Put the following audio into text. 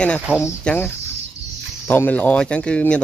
ណាធំអញ្ចឹងធំមិនល្អអញ្ចឹងគឺមាន។